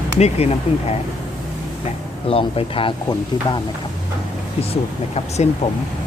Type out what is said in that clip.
นี่คือน้ำผึ้งแท้ นะลองไปทาขนที่บ้านนะครับ พิสูจน์นะครับ เส้นผม